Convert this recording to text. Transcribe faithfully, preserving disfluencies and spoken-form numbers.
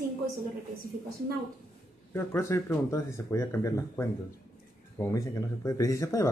Cinco y solo reclasificas un auto. Yo por eso he preguntado si se podía cambiar las cuentas. Como me dicen que no se puede, pero si se puede.